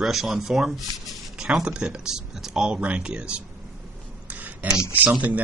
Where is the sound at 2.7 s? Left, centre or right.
Right.